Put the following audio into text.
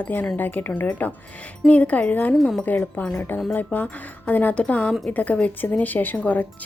ഞാൻ ഉണ്ടാക്കിയിട്ടുണ്ട് കേട്ടോ. ഇനി ഇത് കഴുകാനും നമുക്ക് എളുപ്പമാണ് കേട്ടോ. നമ്മളിപ്പോൾ അതിനകത്തോട്ട് ഇതൊക്കെ വെച്ചതിന് ശേഷം കുറച്ച്.